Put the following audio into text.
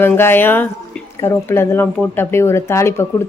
வெங்காயம், கருவேப்பிலை இதெல்லாம் போட்டு அப்படியே ஒரு தாளிப்பை கொடுத்து.